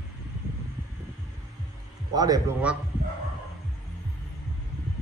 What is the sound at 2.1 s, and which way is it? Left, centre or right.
Speech, centre.